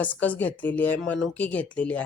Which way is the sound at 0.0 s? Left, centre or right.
Centre.